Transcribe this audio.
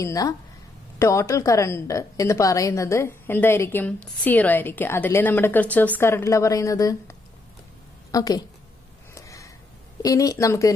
ചെയ്യുന്ന total current എന്ന് പറയുന്നത് എന്തായിരിക്കും? സീറോ ആയിരിക്കും. അതല്ലേ നമ്മുടെ Kirchhoff's current law പറയുന്നത്. ഓക്കെ, ഇനി നമുക്ക്